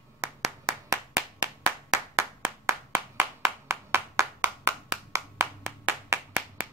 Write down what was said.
(no speech)